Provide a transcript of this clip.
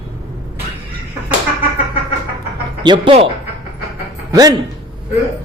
எப்போ? வென்?